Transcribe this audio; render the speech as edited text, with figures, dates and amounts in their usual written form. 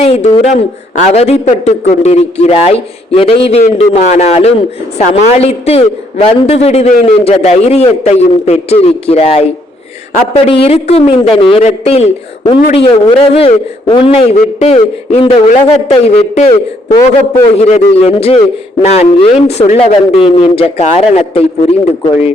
தூரம் அவதிப்பட்டு கொண்டிருக்கிறாய். எதை வேண்டுமானாலும் சமாளித்து வந்து விடுவேன் என்ற தைரியத்தையும் பெற்றிருக்கிறாய். அப்படி இருக்கும் இந்த நேரத்தில் உன்னுடைய உறவு உன்னை விட்டு, இந்த உலகத்தை விட்டு போகப் போகிறது என்று நான் ஏன் சொல்ல வந்தேன் என்ற காரணத்தை புரிந்து கொள்.